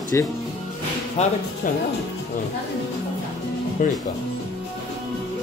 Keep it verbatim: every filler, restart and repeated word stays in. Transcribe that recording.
그치? 사백 주차인가? 어. 그러니까.